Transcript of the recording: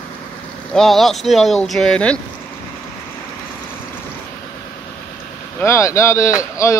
Right, that's the oil draining. Right, now the oil